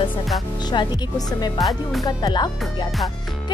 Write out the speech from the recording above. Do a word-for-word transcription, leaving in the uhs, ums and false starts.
सका। शादी के कुछ समय बाद ही उनका तलाक हो गया था।